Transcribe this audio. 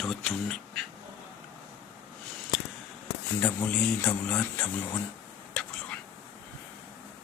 61 77661111.